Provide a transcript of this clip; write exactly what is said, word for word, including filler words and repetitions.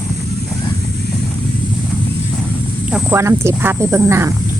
แล้วครัวน้ำทิพย์พาไปเบิ่งน้ำ